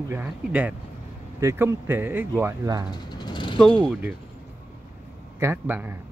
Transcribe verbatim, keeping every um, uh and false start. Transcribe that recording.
Gái đẹp thì không thể gọi là tu được. Các bạn ạ.